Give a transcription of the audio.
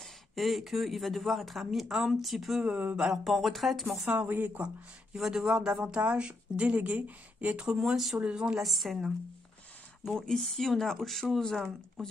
Et qu'il va devoir être mis un petit peu, alors pas en retraite, mais enfin, vous voyez quoi. Il va devoir davantage déléguer et être moins sur le devant de la scène. Bon, ici, on a autre chose.